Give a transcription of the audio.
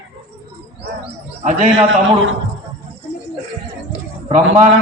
అజయ్ నా తమ్ముడు బ్రహ్మానంద.